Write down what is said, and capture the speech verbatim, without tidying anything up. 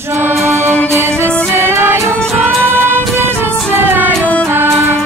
Żołnierze strzelają, żołnierze strzelają.